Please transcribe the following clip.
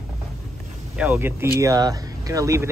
Yeah, we'll get the, gonna leave it.